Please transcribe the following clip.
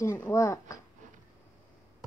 Didn't work.